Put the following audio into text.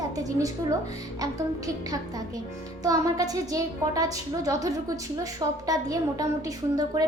যাতে জিনিসগুলো একদম ঠিকঠাক থাকে। তো আমার কাছে যে কটা ছিল, যতটুকু ছিল সবটা দিয়ে মোটামুটি সুন্দর করে।